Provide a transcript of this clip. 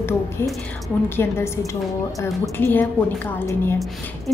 धो के उनके अंदर से जो गुठली है वो निकाल लेनी है।